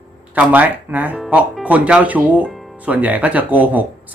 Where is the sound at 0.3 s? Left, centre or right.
Right.